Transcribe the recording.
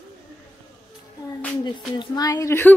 And this is my room.